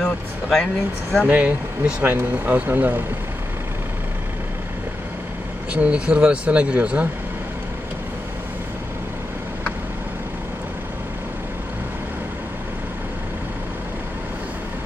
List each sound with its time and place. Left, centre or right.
0.0 s speech: centre
1.2 s speech: centre
5.7 s speech: centre